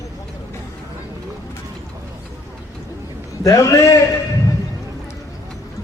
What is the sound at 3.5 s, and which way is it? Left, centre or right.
Speech, left.